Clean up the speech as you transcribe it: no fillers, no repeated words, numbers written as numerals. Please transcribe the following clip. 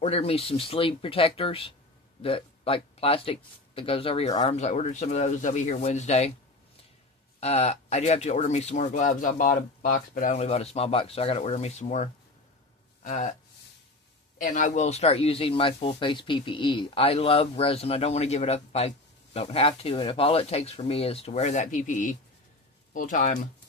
Ordered me some sleeve protectors that like plastic that goes over your arms. I ordered some of those. They'll be here Wednesday. I do have to order me some more gloves. I bought a box, but I only bought a small box, so I got to order me some more. And I will start using my full face PPE. I love resin. I don't want to give it up if I don't have to. And if all it takes for me is to wear that PPE full time,